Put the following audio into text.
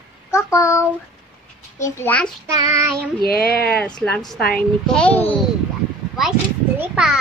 Coco, it's lunchtime. Yes, lunchtime ni Coco. Hey, why is sleep?